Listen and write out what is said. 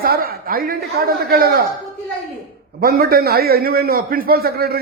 Sir, identity card ಅಂತ ಕೇಳಿದ. ಕೂತಿಲ್ಲ ಇಲ್ಲಿ. ಬಂದ್ಬಿಟ್ಟು ನೀವೇನು ಪ್ರಿನ್ಸಿಪಾಲ್ ಸೆಕ್ರೆಟರಿ.